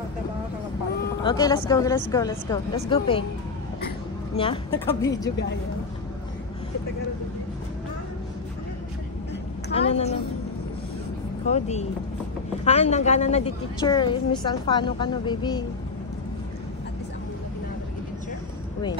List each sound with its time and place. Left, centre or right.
1.2 s a woman's voice: centre
4.4 s a woman's voice: centre
9.7 s a woman's voice: centre
11.4 s a woman's voice: centre